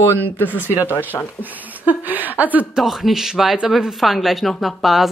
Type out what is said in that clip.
Und das ist wieder Deutschland. Also doch nicht Schweiz, aber wir fahren gleich noch nach Basel.